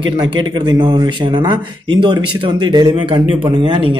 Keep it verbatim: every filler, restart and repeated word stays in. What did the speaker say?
நான் கேட்டுக்கிறது இன்னொரு விஷயம் என்னென்னா, இந்த ஒரு விஷயத்தை வந்து டெய்லியுமே கண்டினியூ பண்ணுங்கள். நீங்கள்.